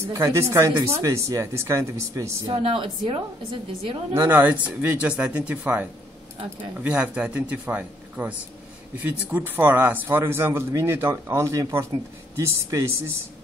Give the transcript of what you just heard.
This kind of space, yeah. This kind of space, yeah. So now it's zero? Is it the zero now? No, it's we just identify. Okay. We have to identify because if it's good for us, for example, we need only important these spaces.